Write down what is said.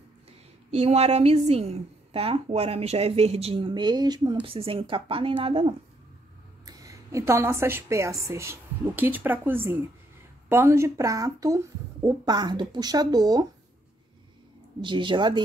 E um aramezinho, tá? O arame já é verdinho mesmo, não precisa encapar nem nada, não. Então, nossas peças do kit para cozinha. Pano de prato, o par do puxador de geladeira.